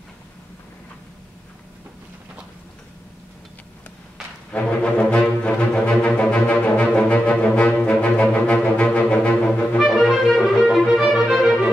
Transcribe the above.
(no speech)